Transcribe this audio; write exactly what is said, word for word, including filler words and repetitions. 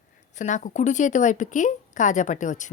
So నాకు కుడి చేతి వైపుకి కాజా పట్టి వచ్చింది.